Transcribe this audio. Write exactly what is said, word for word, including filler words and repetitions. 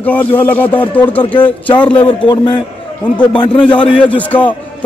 सरकार जो है लगातार तोड़ करके चार लेबर कोड में उनको बांटने जा रही है, जिसका।